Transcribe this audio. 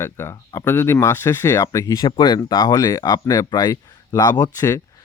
টাকা। আপনি যদি মাস শেষে আপনি হিসাব করেন তাহলে আপনার প্রায় লাভ হচ্ছে।